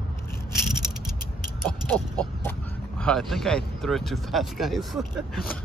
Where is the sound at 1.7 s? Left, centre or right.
Centre.